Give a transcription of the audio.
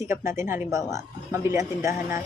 Sikap natin halimbawa, mabili ang tindahan natin.